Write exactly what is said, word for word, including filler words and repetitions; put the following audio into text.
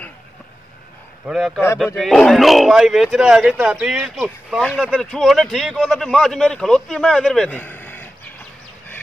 بڑے کا پیر دوائی ویچ رہا ہے تے پیر توں تنگ تیرے چھو نے ٹھیک ہوندا وی مجھ میری کھلوتی میں ادھر ویدی۔